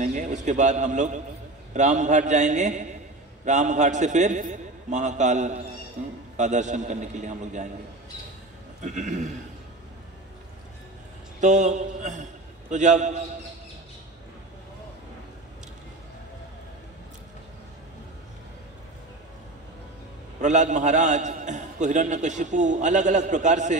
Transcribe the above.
उसके बाद हम लोग रामघाट जाएंगे, रामघाट से फिर महाकाल का दर्शन करने के लिए हम लोग जाएंगे। तो जब प्रहलाद महाराज को हिरण्यकशिपु अलग अलग प्रकार से।